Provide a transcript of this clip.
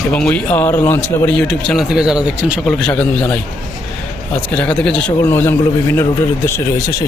এবং we are launch lover YouTube channel থেকে যারা দেখছেন সকলকে স্বাগত জানাই। আজকে ঢাকা থেকে যে সকল নৌযানগুলো বিভিন্ন রুটের উদ্দেশ্যে রয়েছে সেই